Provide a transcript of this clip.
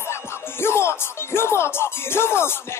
Come on, come on, come on.